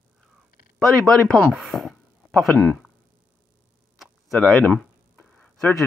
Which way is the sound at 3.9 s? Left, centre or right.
Centre.